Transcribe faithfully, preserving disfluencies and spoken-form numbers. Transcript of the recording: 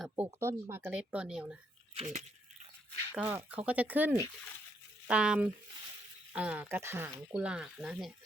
ปลูกต้นมาร์กาเร็ตบอร์เนลนะนี่ ก็เขาก็จะขึ้น ตาม กระถางกุหลาบนะเนี่ย